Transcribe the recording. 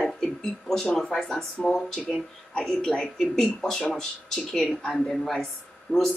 Like a big portion of rice and small chicken. I eat like a big portion of chicken and then rice, roast.